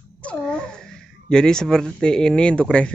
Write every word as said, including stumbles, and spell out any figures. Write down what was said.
Jadi seperti ini untuk review.